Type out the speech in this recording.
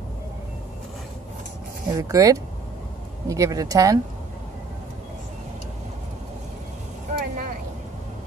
Is it good? You give it a 10? Or a 9.